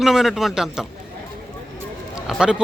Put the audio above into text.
పరిపూర్ణమైనటువంటి అంతం.